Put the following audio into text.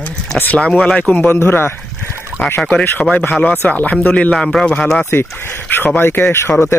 আসসালামু আলাইকুম বন্ধুরা, আশা করি সবাই ভালো আছো। আলহামদুলিল্লাহ আমরাও ভালো আছি। সবাইকে শরতের